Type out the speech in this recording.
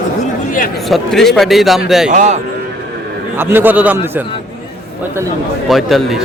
36 পাটেই দাম দেয়। আপনি কত দাম দিচ্ছেন? 45।